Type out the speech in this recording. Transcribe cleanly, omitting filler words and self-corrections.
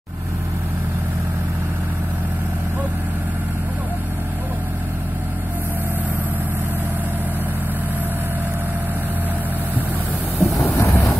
(no speech)